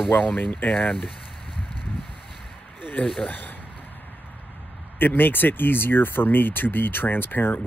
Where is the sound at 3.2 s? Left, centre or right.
Left.